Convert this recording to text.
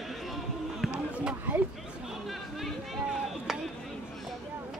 Wann ist mal Halbzeit?